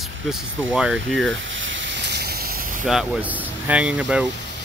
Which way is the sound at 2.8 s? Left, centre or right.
Centre.